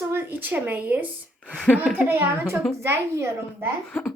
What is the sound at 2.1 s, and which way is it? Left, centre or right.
A woman's voice, right.